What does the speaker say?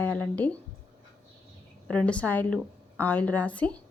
రాయాలండి. 2 సార్లు ఆయిల్ రాసి.